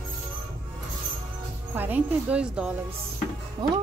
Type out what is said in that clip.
42 dólares. Oh,